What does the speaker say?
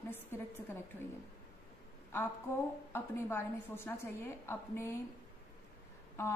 अपने स्पिरिट से कनेक्ट होइए। आपको अपने बारे में सोचना चाहिए, अपने।